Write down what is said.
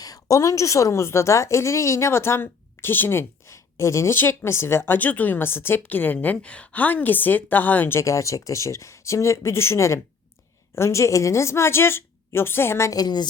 10. sorumuzda da eline iğne batan kişinin elini çekmesi ve acı duyması tepkilerinin hangisi daha önce gerçekleşir? Şimdi bir düşünelim. Önce eliniz mi acır yoksa hemen elinizi